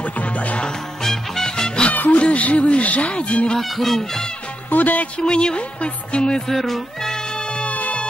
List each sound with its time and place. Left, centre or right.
1.0 s music: centre
1.9 s music: left
2.1 s speech: left
3.5 s music: centre
4.6 s music: left
5.2 s music: left
6.5 s speech: centre
7.6 s music: left